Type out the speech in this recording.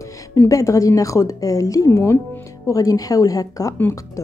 من بعد غادي ناخذ الليمون وغادي نحاول هكا نقطعو.